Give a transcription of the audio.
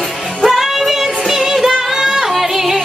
Fly with me, darling.